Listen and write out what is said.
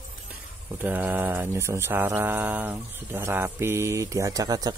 Udah nyusun sarang, sudah rapi, diacak-acak.